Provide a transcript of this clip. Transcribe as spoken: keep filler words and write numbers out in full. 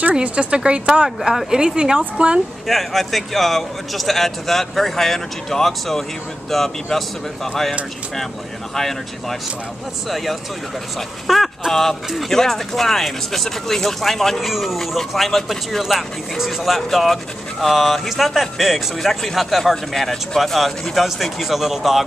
Sure, he's just a great dog. Uh, anything else, Glenn? Yeah, I think uh, just to add to that, very high energy dog, so he would uh, be best with a high energy family and a high energy lifestyle. Let's uh, yeah, let's tell your better side. Um, he Yeah. likes to climb. Specifically, he'll climb on you. He'll climb up into your lap. He thinks he's a lap dog. Uh, he's not that big, so he's actually not that hard to manage, but uh, he does think he's a little dog.